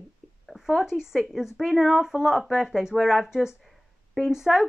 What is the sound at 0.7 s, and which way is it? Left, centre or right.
A woman's voice, centre.